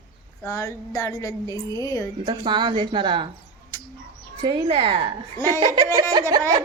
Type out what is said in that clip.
కాలు దాంట్లో దిగి. ఇంత స్నానాలు చేసినారా? చేయలే. నా ఎటు పోయినా అని చెప్పలే.